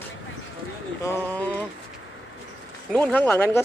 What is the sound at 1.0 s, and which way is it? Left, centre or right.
Speech, centre.